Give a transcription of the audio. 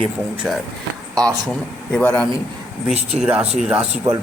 পৌঁছায়। আসুন এবার আমি বৃশ্চিক রাশির রাশিফল।